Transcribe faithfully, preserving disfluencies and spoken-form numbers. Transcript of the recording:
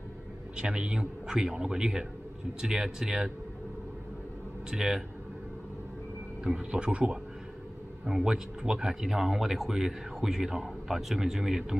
现在已经溃疡了，怪厉害，就直接直接直接等做手术吧。嗯，我我看今天晚上我得回回去一趟，把准备准备的东。